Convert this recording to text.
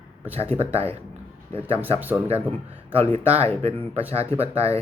ประชาธิปไตย เดี๋ยวจำสับสนกันผมเกาหลีใต้เป็นประชาธิปไตย